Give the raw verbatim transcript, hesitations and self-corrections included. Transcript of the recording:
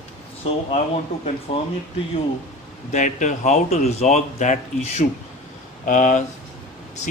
So I want to confirm it to you that uh, how to resolve that issue. Uh,